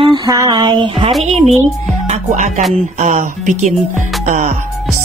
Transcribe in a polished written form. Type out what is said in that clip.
Hai, hari ini aku akan bikin.